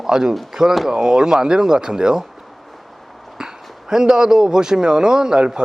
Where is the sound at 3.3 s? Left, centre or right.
Centre.